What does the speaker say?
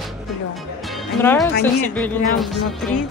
Нравится тебе или нет? Внутри.